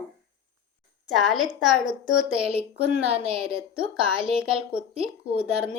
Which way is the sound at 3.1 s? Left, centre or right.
Right.